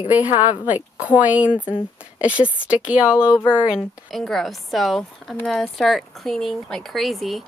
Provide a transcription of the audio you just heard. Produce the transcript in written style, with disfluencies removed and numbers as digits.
They have like coins and it's just sticky all over and gross. So I'm gonna start cleaning like crazy.